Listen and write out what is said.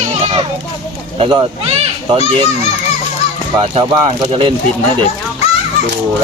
นะครับ แล้วก็ ตอนเย็น ป่าชาวบ้านก็จะเล่นพิณให้เด็ก ดู